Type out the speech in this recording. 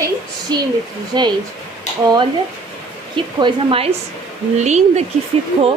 Centímetros, gente. Olha que coisa mais linda que ficou.